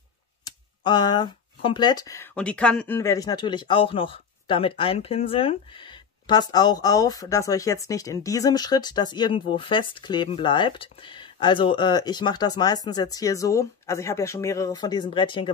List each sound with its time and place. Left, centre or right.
0.4 s speech: centre